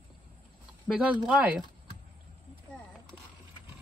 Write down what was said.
Because why? Because.